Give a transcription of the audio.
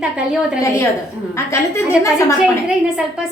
ಕಲಿಯೋದ್ರಲ್ಲಿ. ಕಲಿಯೋದು. ಆ ಕಲಿತಿದ್ದನ್ನ ಸಮರ್ಪಣೆ. ಪರೀಕ್ಷೆ ಇದ್ರೆ ಇನ್ನು ಸ್ವಲ್ಪ.